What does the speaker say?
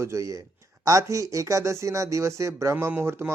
જોઈએ. આથી એકાદશીના દિવસે બ્રહ્મ મુહૂર્તમાં.